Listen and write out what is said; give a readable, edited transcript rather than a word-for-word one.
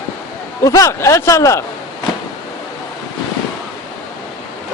Ufak, el salla.